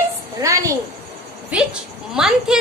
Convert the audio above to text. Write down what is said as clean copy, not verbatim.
Is running. Which month is